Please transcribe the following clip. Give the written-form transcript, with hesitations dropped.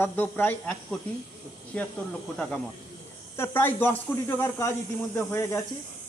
বরাদ্দ প্রায় 1 কোটি 76 লক্ষ টাকা মতো। তা প্রায় 10 কোটি টাকার কাজ ইতিমধ্যে হয়ে গেছে।